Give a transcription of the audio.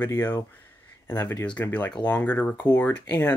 Video, and that video is going to be like longer to record, and